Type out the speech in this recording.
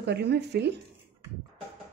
कर रही हूँ मैं फिल।